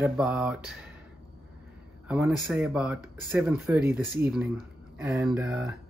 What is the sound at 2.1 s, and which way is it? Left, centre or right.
Speech, centre.